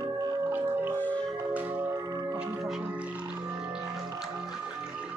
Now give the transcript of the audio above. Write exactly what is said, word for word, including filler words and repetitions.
Пошли, пошли.